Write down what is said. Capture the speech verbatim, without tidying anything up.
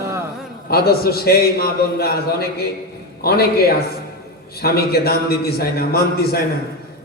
অথচ সেই মা বোনরা আজ অনেকে অনেকে আজ স্বামীকে দাম দিতে চায় না, মানতে চায় না।